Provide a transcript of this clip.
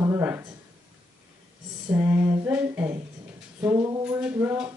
On the right. 7, 8. Forward rock.